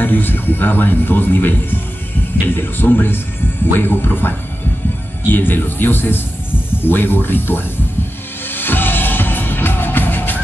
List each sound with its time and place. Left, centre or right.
0.0 s speech: left
8.5 s music: left